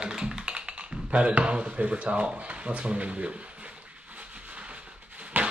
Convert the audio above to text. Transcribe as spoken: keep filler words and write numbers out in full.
Pat it down with a paper towel. That's what I'm gonna do.